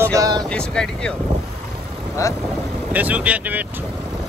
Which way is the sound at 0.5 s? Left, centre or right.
Centre.